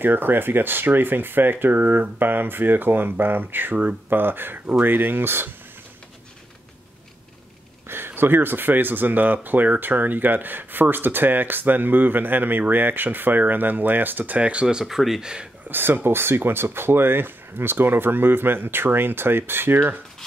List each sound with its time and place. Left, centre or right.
0.0 s speech: right
7.9 s speech: right
14.4 s speech: right; by 15.2 s centre
15.7 s speech: right